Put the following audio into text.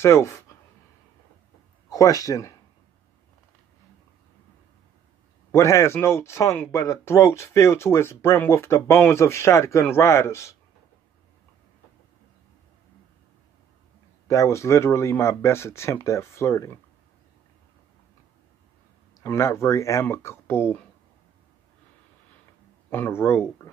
Self. Question. What has no tongue but a throat filled to its brim with the bones of shotgun riders? That was literally my best attempt at flirting. I'm not very amicable on the road.